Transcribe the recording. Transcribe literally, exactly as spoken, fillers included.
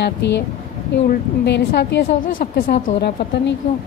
आती है। ये उल्ट मेरे साथ ही ऐसा होता है, सबके साथ हो रहा है, पता नहीं क्यों।